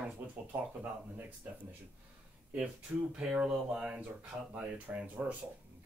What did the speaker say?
Which we'll talk about in the next definition. If two parallel lines are cut by a transversal.